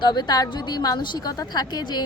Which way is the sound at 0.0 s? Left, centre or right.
Left.